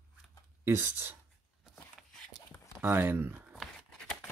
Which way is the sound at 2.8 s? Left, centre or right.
Right.